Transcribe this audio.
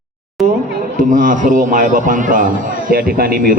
तुम्हा सर्व मायबापांचा या ठिकाणी मी.